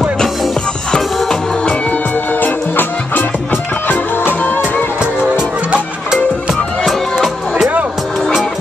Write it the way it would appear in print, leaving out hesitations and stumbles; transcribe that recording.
Yo.